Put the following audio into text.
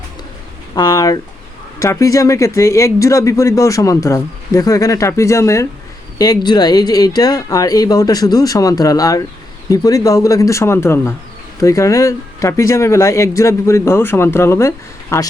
আর ট্রাপিজিয়ামের ক্ষেত্রে এক জোড়া বিপরীত বাহু সমান্তরাল। দেখো এখানে ট্রাপিজিয়ামের এক জোড়া, এই যে এইটা আর এই বাহুটা শুধু সমান্তরাল, আর বিপরীত বাহুগুলো কিন্তু সমান্তরাল না। তো এই কারণে ট্রাপিজিয়ামের বেলায় এক জোড়া বিপরীত বাহু সমান্তরাল হবে। আর